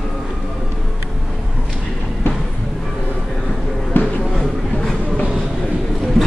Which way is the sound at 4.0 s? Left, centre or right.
Left.